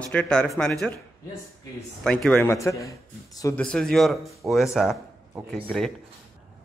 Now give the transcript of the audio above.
Demonstrate Tariff Manager? Yes, please. Thank you very much, sir. Yeah. So this is your OS app. Okay, yes. Great.